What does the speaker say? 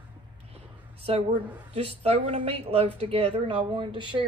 So we're just throwing a meatloaf together, and I wanted to share.